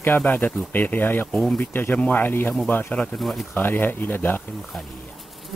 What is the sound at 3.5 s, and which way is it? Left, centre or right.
Speech, left.